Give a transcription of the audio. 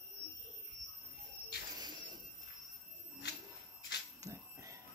Đấy.